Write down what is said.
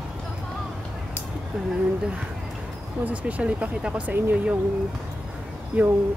And most especially, pakita ko sa inyo yung